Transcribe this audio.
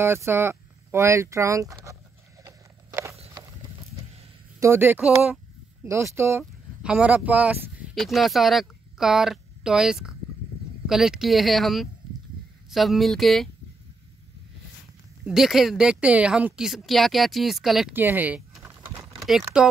सा oil trunk. तो देखो दोस्तों, हमारा पास इतना सारा car toys collect किए हैं हम सब मिलके। देखते हैं हम किस क्या क्या चीज़ कलेक्ट किए हैं। एक टॉप।